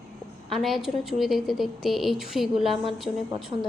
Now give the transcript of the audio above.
আনায়ের জন্য চুড়ি দেখতে দেখতে এই চুড়িগুলো আমার জন্য পছন্দ।